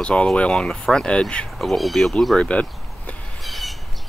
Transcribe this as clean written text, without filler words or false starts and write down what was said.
All the way along the front edge of what will be a blueberry bed.